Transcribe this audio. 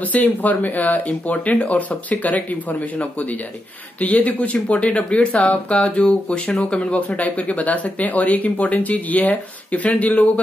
सबसे इंपॉर्टेंट और सबसे करेक्ट इंफॉर्मेशन आपको दी जा रही है। तो ये थी कुछ इंपॉर्टेंट अपडेट्स। आपका जो क्वेश्चन हो कमेंट बॉक्स में टाइप करके बता सकते हैं। और एक इंपॉर्टेंट चीज ये है कि फ्रेंड, जिन लोगों का